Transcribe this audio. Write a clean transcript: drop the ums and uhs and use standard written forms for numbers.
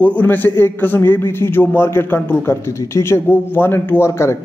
और उनमें से एक किस्म ये भी थी जो मार्केट कंट्रोल करती थी, ठीक है। गो 1 and 2 are correct.